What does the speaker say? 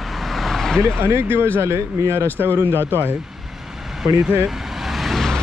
गेले अनेक दिवस झाले मी या रस्त्यावरून जातो आहे, पण इथे.